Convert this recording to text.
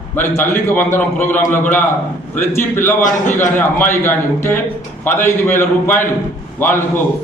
మరి తల్లికి వందనం ప్రోగ్రాంలో కూడా ప్రతి పిల్లవాడికి కానీ అమ్మాయి కానీ ఉంటే 15,000 రూపాయలు వాళ్ళకు.